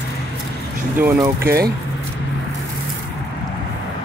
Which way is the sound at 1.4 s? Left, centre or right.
Right.